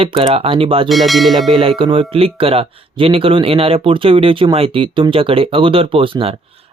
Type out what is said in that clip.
करा आणि बाजूला दिलेल्या बेल आयकॉनवर क्लिक करा, जेणेकरून येणाऱ्या पुढच्या व्हिडिओची माहिती तुमच्याकडे अगोदर पोहोचणार.